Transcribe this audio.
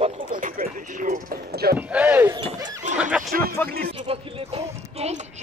Pas trop quand je pèse des kilos. Hey! Je veux pas glisser, je vois qu'il est gros, donc.